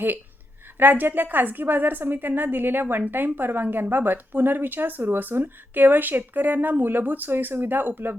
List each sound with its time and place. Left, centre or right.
0.8 s speech: right